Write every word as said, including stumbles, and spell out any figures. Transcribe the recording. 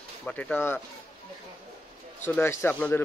But এটা চলে আসছে আপনাদের।